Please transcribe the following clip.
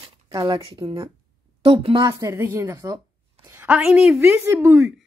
Καλά ξεκινά. Top Master, δεν γίνεται αυτό. Α, είναι invisible.